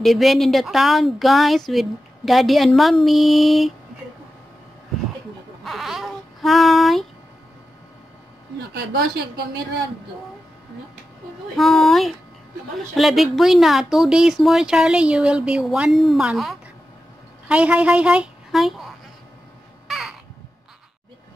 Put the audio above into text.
They've been in the town, guys, with Daddy and Mommy. Hi. Nakaiba siya kamera do. Hi. Wala, big boy na. 2 days more, Charlie, you will be 1 month. Hi, hi, hi, hi, hi.